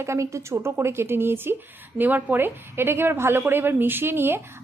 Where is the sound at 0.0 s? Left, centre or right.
Right.